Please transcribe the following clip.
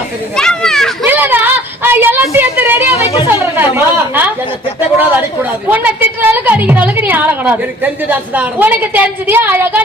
இல்லடா, எல்லாத்தையும் எடுத்து ரெடியா வைக்க சொல்றேன் நானு. ஆ? என்ன திட்டக்கூடாது, அடிக்கக்கூடாது. உன்னை திட்டுற அளவுக்கு அடிக்கிற அளவுக்கு நீ ஆடக்கூடாது. எனக்கு தெரிஞ்ச டான்ஸ் தான் ஆடணும். உனக்கு தெரிஞ்சதே அழகா.